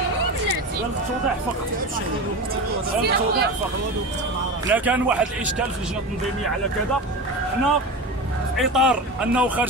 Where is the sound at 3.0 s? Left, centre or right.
Right.